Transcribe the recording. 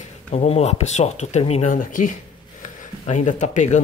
Então vamos lá, pessoal, tô terminando aqui. Ainda tá pegando.